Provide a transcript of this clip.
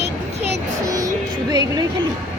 খেয়েছি। শুধু এগুলোই খেলি?